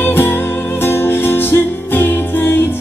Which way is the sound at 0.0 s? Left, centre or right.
Left.